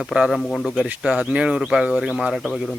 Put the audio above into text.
ಪ್ರಾರಂಭಗೊಂಡು ಗರಿಷ್ಠ 1700 ರೂಪಾಯಿವರೆಗೆ ಮಾರಾಟವಾಗಿರುವಂಥ.